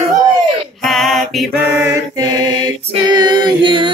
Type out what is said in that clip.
Happy birthday to you.